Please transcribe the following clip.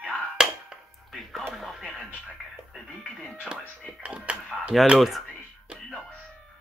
Ja. Willkommen auf der Rennstrecke. Bewege den Joystick, um zu fahren. Ja, los. Fertig. Los.